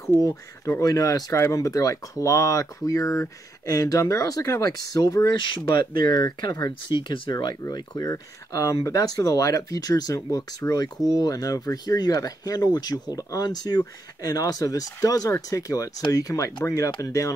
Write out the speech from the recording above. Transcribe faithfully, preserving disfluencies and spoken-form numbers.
Cool. Don't really know how to describe them, but they're like claw clear, and um, they're also kind of like silverish, but they're kind of hard to see because they're like really clear. Um, but that's for the light up features, and it looks really cool. And over here you have a handle which you hold onto, and also this does articulate, so you can like bring it up and down.